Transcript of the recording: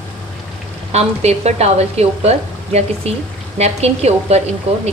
हम paper towel के ऊपर या किसी नैपकिन के ऊपर इनको।